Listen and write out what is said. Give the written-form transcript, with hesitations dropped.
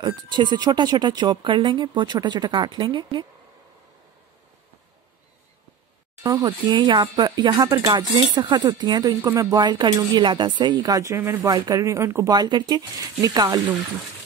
अच्छे से छोटा छोटा चॉप कर लेंगे, बहुत छोटा छोटा काट लेंगे। होती हैं यहाँ पर गाजरें सख्त होती हैं, तो इनको मैं बॉईल कर लूँगी अलहदा से। ये गाजरें मैंने बॉईल कर ली और इनको बॉईल करके निकाल लूँगी।